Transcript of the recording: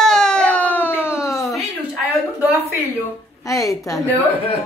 Eu, como tenho muitos filhos, aí eu não dou a filho. Eita. Entendeu?